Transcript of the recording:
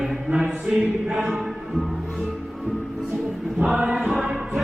I see them, my heart.